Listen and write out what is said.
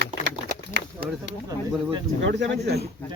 गावडे साहेबांची झाली.